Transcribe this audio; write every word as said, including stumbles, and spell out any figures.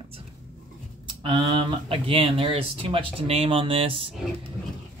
Um, again, there is too much to name on this.